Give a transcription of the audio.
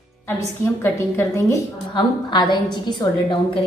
अब इसकी हम कटिंग कर देंगे। अब हम आधा इंची की शोल्डर डाउन करेंगे।